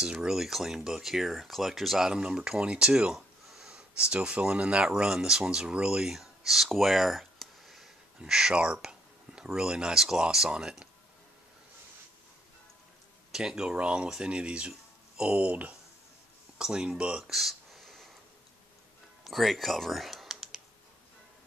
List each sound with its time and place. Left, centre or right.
0.0 s speech: centre
13.3 s speech: centre
16.5 s a sound: centre
19.2 s typing: centre